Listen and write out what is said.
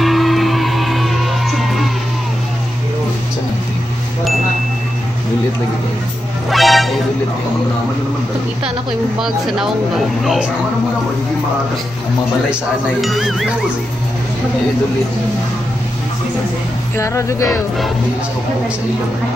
Saan natin? Dulit lagi kayo. Ay, dulit kayo. Kita na ko yung bag sa naong ba. Ang mga balay sa anay. Ay, dulit. Klaro jud kayo. Hindi sa upo sa ilong.